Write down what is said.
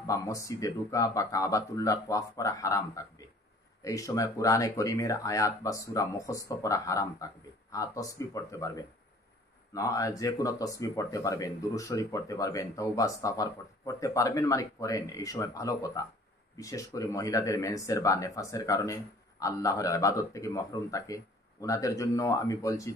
বা মসজিদে ঢুকা বা কাবাতুল্লাহর তোয়াফ করা হারাম থাকবে। এই সময় কোরআনে করিমের আয়াত বা সূরা মুখস্থ করা হারাম থাকবে। হ্যাঁ, তসবিহ পড়তে পারবেন না, যে কোনো তসবিহ পড়তে পারবেন, দুরূদ শরীফ পড়তে পারবেন, তওবা ইস্তিগফার পড়তে পারবেন, মানে করেন এই সময় ভালো কথা। বিশেষ করে মহিলাদের মেন্সের বা নেফাসের কারণে আল্লাহর ইবাদত থেকে মহরুম থাকে, ওনাদের জন্য আমি বলছি।